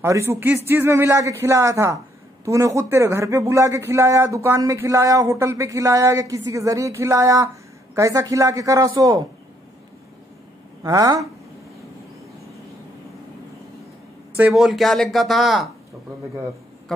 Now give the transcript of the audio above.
और इसको किस चीज में मिला के खिलाया था? तूने खुद तेरे घर पे बुला के खिलाया, दुकान में खिलाया, होटल पे खिलाया, या किसी के जरिए खिलाया? कैसा खिला के करा सो? हाँ से बोल, क्या लेगा था? कपड़ा लेके आया था।